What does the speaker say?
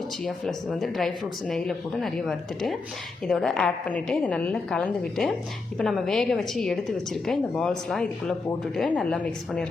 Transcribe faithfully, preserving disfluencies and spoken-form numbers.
சியா plus வந்து dry fruits நெய்யில் போட்டு நிறைய வறுத்துட்டு இதோட ஆட் பண்ணிவிட்டு இதை நல்லா கலந்து விட்டு இப்போ நம்ம வேக வச்சு எடுத்து வச்சுருக்க இந்த பால்ஸ்லாம் இதுக்குள்ளே போட்டுட்டு நல்லா மிக்ஸ் பண்ணிடலாம்.